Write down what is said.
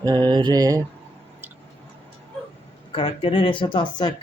R. Karaktere reset atsak.